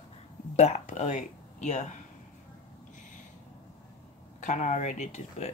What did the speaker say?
Bop. Oh, wait, yeah. Kinda already did this, but.